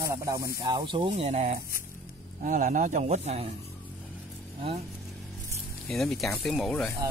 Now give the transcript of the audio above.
Đó là bắt đầu mình cạo xuống vậy nè. Đó là nó trong quýt nè. Đó. Thì nó bị chặn tiếng mũ rồi.